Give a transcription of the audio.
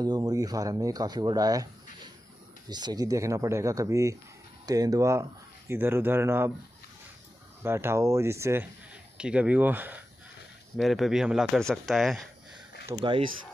जो मुर्गी फार्म है काफ़ी बड़ा है, जिससे कि देखना पड़ेगा कभी तेंदुआ इधर उधर ना बैठा हो, जिससे कि कभी वो मेरे पे भी हमला कर सकता है। तो गाइस।